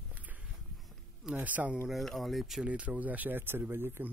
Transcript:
Számomra a lépcső létrehozása egyszerűbb egyébként.